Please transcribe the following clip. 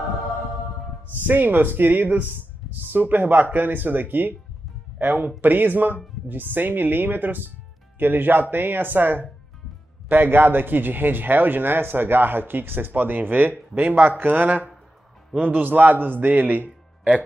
Sim, meus queridos, super bacana isso daqui. É um prisma de 100 milímetros, que ele já tem essa pegada aqui de handheld, né? Essa garra aqui que vocês podem ver, bem bacana. Um dos lados dele é